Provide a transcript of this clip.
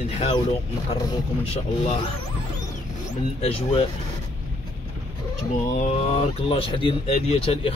نحاولوا نقربوكم ان شاء الله من الأجواء. تبارك الله شحال ديال الآليات.